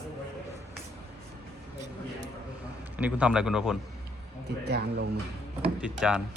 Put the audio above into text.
อันนี้คุณทำอะไรคุณประพล ติดจานลง ติดจาน